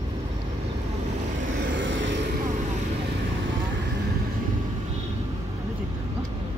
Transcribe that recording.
알려져 있다니까?